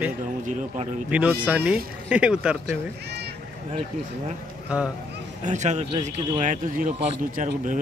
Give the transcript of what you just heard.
Zero पार। विनोद सहनी उतरते हुए। हरे कृष्णा। हाँ। अच्छा, तो तो 0 पार 2 4 को।